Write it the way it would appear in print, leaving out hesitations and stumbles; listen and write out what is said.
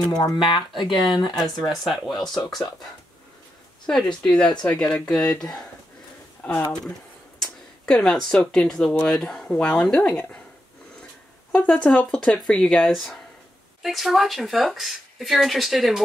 More matte again as the rest of that oil soaks up. So I just do that so I get a good amount soaked into the wood while I'm doing it. Hope that's a helpful tip for you guys. Thanks for watching, folks. If you're interested in more